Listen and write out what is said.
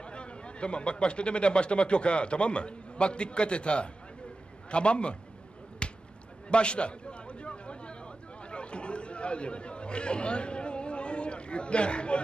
Tamam bak, başla demeden başlamak yok ha, tamam mı? Bak dikkat et ha. Tamam mı? Başla.